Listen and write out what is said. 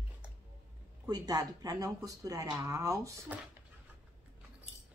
Cuidado pra não costurar a alça.